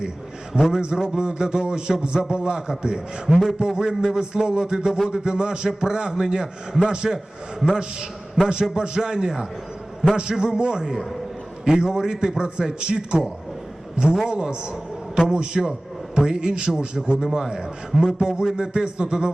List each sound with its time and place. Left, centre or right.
0.6 s a man's voice: centre
1.2 s a man's voice: right